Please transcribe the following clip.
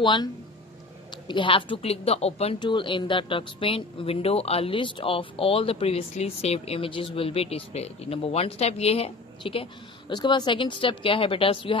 One, you have to click the open tool in the Tux Paint window. A list of all the previously saved images will be displayed. Number one step ये है, ठीक है। उसके बाद second step क्या है बेटा? You